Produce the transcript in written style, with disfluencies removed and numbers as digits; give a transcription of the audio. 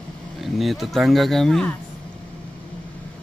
Ini tetangga kami.